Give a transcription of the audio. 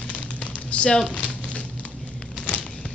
So.